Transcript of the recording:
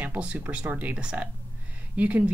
Sample Superstore dataset. You can